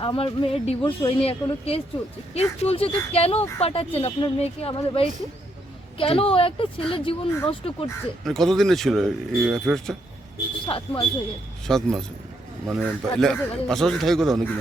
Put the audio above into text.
আমার মেয়ের ডিভোর্স হয়নি এখনো, কেস চলছে। কেস চলছে তো কেন পাঠাচ্ছেন আপনার মেয়েকে আমাদের বাড়িতে? কেন ও একটা ছেলের জীবন নষ্ট করছে? মানে কতদিনের ছিল এই অ্যাফেয়ার্সটা? 7 মাস হয়ে গেছে। 7 মাস। মানে 7 মাসের কাছাকাছি। পাশাপাশি থাকে কোথাও নাকি?